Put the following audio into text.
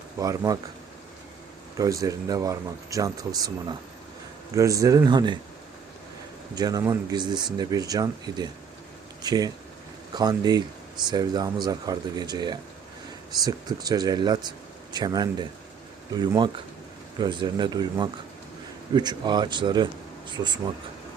Varmak, gözlerinde varmak can tılsımına. Gözlerin hani? Canımın gizlisinde bir can idi ki kan değil sevdamız akardı geceye. Sıktıkça cellat kemendi. Duymak, gözlerinde duymak. Üç ağaçları susmak.